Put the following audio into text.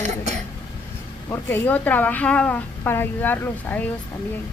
Porque yo trabajaba para ayudarlos a ellos también.